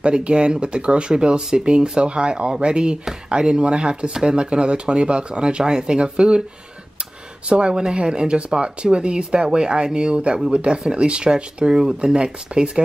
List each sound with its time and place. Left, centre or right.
0.0 s speech: right
4.1 s speech: centre
4.4 s speech: right
7.4 s speech: right